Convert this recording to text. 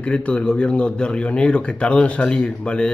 Decreto del gobierno de Río Negro que tardó en salir, vale.